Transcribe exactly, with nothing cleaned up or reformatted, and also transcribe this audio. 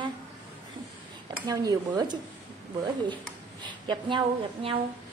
Gặp nhau nhiều bữa chứ, bữa gì? Gặp nhau, gặp nhau.